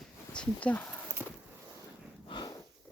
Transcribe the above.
진짜.